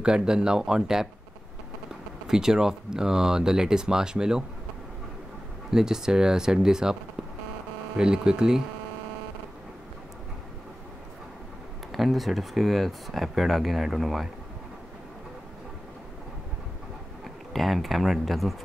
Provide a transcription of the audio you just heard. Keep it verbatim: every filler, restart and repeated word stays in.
Look at the now on tap feature of uh, the latest Marshmallow. Let's just uh, set this up really quickly, and the setup screen has appeared again. I don't know why. Damn, camera doesn't.